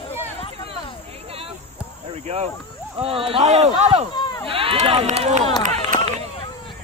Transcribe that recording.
There we go. Oh, follow. Follow. Good job, Neville.